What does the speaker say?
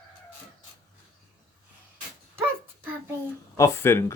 Pat puppy. Aferin.